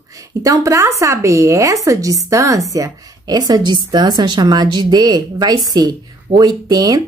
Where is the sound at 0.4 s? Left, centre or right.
Right.